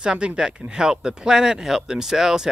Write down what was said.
Something that can help the planet, help themselves,